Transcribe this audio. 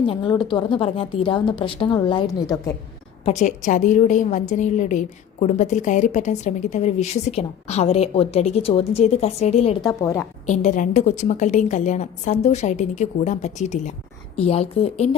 ഞങ്ങളോട് തുറന്നു പറഞ്ഞാൽ തീരാവുന്ന പ്രശ്നങ്ങളുള്ളായിരുന്നു ഇതൊക്കെ. പക്ഷേ ചതിയിലൂടെയും വഞ്ചനയിലൂടെയും കുടുംബത്തിൽ കയറിപ്പറ്റാൻ ശ്രമിക്കുന്നവരെ വിശ്വസിക്കണം. അവരെ ഒറ്റടിക്ക് ചോദ്യം ചെയ്ത് കസ്റ്റഡിയിലെടുത്താൽ പോരാ. എന്റെ രണ്ട് കൊച്ചുമക്കളുടെയും കല്യാണം സന്തോഷമായിട്ട് എനിക്ക് കൂടാൻ പറ്റിയിട്ടില്ല. ഇയാൾക്ക് എന്റെ